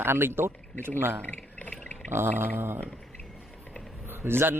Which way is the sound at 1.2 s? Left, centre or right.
Left.